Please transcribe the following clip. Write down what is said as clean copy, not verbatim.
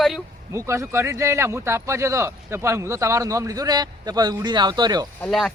કર્યું? હું કશું કર્યું જ નહીં. એટલે હું તાપવા જતો તો પણ હું તો તમારું નામ લીધું ને તો પછી ઉડીને આવતો રહ્યો. એટલે.